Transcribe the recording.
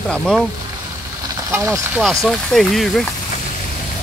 Contramão. Tá uma situação terrível, hein?